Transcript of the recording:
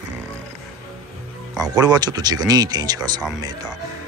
あ、これはちょっと違う。2.1から3メーター。